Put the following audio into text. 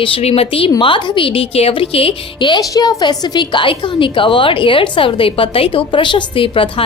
Shrimati Madhavi DK ಅವರಿಗೆ Asia Pacific iconic award 2025 ಪ್ರಶಸ್ತಿ ಪ್ರದಾನ.